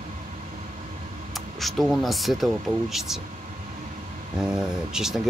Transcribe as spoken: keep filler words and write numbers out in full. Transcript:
Что у нас с этого получится? Честно говоря,